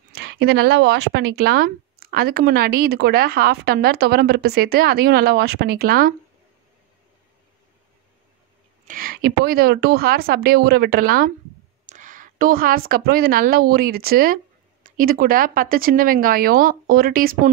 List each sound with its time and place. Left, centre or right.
0.1 s speech: right
8.8 s a woman's voice: right